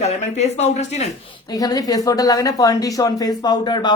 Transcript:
Colour, মানে face powder চিনেন? এখানে যে ফেস পাউডার লাগে না, foundation, face powder বা।